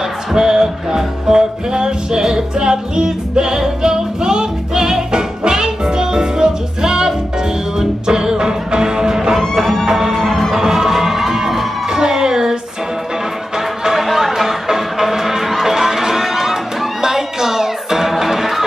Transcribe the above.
Square cut or pear-shaped, at least they don't look fake. Rhinestones will just have to do. Claire's. Michael's.